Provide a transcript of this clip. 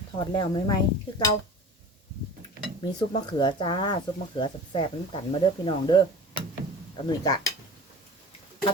ทอดแล้วใหม่ๆคือเก่า มีซุปมะเขือจ้า ซุปมะเขือแซ่บๆนำกันมาเด้อพี่น้องเด้อ กับหนุ่ยกะ